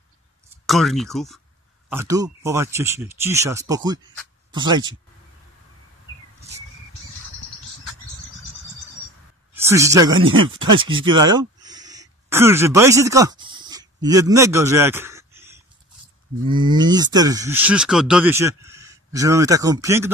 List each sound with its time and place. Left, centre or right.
0.7 s speech: centre
1.9 s speech: centre
9.5 s speech: centre
11.1 s a sound: centre
16.4 s speech: centre